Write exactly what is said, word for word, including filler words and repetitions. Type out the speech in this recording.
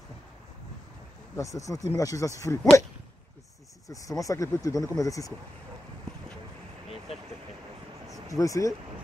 Là, sinon tu mets la chose à souffrir. Ouais. C'est seulement ça qu'il peut te donner comme exercice, quoi. Mais ça, je peux faire. Tu veux essayer?